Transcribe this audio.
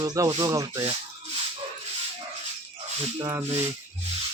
गवत गवत या. इथं आलंय.